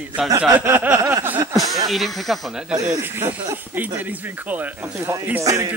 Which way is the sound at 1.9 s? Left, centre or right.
Centre.